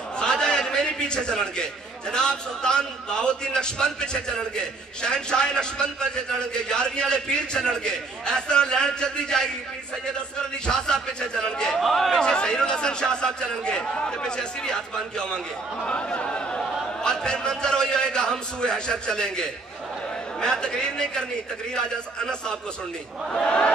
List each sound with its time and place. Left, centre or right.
0.2 s a man's voice: centre
10.7 s a man's voice: centre
11.8 s speech: centre
12.2 s a man's voice: centre
16.1 s a sound: left
17.0 s a man's voice: left
23.4 s a man's voice: left